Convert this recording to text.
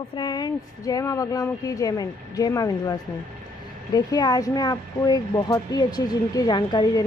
Friends, जय माँ बगलामुखी, जय माँ विंध्यवासिनी। देखिए, आज मैं आपको एक बहुत ही अच्छी जिम की जानकारी देने।